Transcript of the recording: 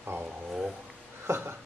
Oh.